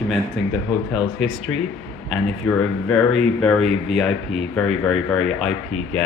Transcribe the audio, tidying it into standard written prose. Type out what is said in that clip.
Documenting the hotel's history, and if you're a very, very VIP, very, very, very IP guest,